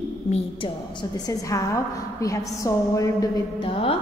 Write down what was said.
meter. So this is how we have solved with the